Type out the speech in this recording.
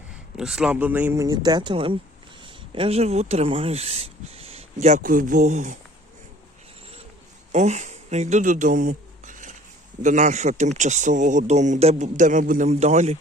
Ослаблений імунітет, але я живу, тримаюсь. Дякую Богу. О, йду додому. До нашого тимчасового дому, де ми будемо далі.